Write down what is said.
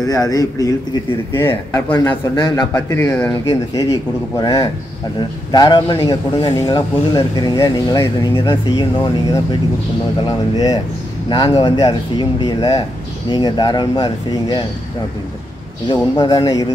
அதே இப்படி இழுத்துக்கிட்டு இருக்குது. அப்போ நான் சொன்னேன், நான் பத்திரிகைக்காரங்களுக்கு இந்த செய்தியை கொடுக்க போகிறேன் அப்படின்னு. தாராளமாக நீங்கள் கொடுங்க, நீங்களாம் பொதுவில் இருக்கிறீங்க, நீங்களாம் இதை நீங்கள் தான் செய்யணும், நீங்கள் தான் பேட்டி கொடுக்கணும், இதெல்லாம் வந்து நாங்கள் வந்து அதை செய்ய முடியலை, நீங்கள் தாராளமாக அதை செய்யுங்க அப்படின்ட்டு. இது உண்மை தானே.